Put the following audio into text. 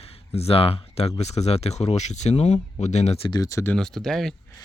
За, так би сказати, хорошу ціну 11 999.